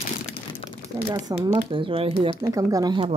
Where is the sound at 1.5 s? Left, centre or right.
Right.